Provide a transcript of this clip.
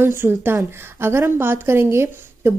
सुल्तान। अगर हम बात करेंगे तो।